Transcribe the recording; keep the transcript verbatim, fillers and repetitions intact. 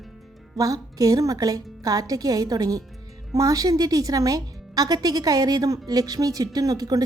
വാ, കേറും മക്കളെ, കാറ്റൊക്കെയായി തുടങ്ങി. മാഷെന്തി ടീച്ചറമ്മേ? അകത്തേക്ക് കയറിയതും ലക്ഷ്മി ചുറ്റും നോക്കിക്കൊണ്ട്.